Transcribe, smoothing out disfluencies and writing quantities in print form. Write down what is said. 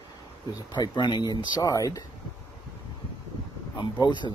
There's a pipe running inside on both of